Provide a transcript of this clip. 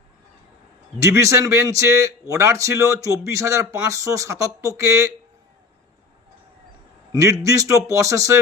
Division বেঞ্চে order ছিল 24,577কে নির্দিষ্ট প্রসেসের।